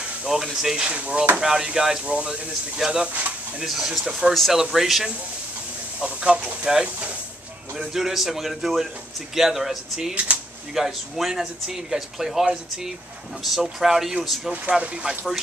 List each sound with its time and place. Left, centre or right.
0.2 s speech: centre; by 1.2 s right
1.4 s speech: centre
2.0 s speech: right
4.3 s a man's voice: centre
5.9 s speech: right
7.9 s a man's voice: centre
10.1 s speech: right
10.7 s speech: centre
14.5 s speech: right